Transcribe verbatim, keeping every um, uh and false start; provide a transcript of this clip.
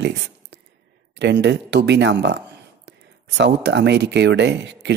രണ്ട്, തുപിനാമ്പ. സൗത്ത് അമേരിക്കയുടെ.